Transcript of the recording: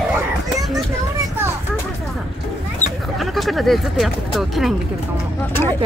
そうそうそうそう。この角度でずっとやっていくと綺麗にできると思う。頑張って。